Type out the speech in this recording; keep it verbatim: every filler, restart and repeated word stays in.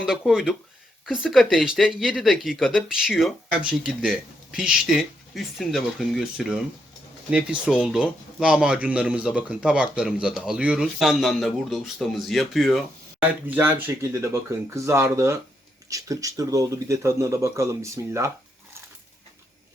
Da koyduk. Kısık ateşte yedi dakikada pişiyor. Bir şekilde pişti. Üstünde bakın gösteriyorum. Nefis oldu. Lahmacunlarımızı da bakın tabaklarımıza da alıyoruz. Bir yandan da burada ustamız yapıyor. Gayet güzel bir şekilde de bakın kızardı. Çıtır çıtır da oldu. Bir de tadına da bakalım. Bismillah.